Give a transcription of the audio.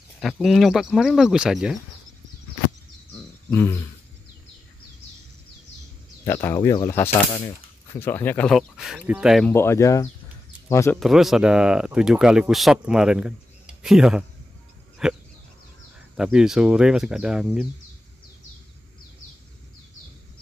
Aku nyoba kemarin bagus aja. Nggak tahu ya kalau sasaran ya. Soalnya kalau di tembok aja masuk terus, ada 7 kali kusot kemarin kan. Iya. Tapi sore masih nggak ada angin.